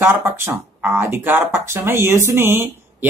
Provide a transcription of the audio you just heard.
పక్షం. ఆ అధికార పక్షమే యేసుని.